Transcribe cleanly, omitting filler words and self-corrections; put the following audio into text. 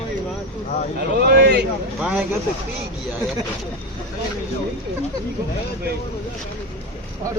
પાણી ગતે પી ગયા.